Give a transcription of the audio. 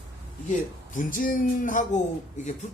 이게 분진하고 이게.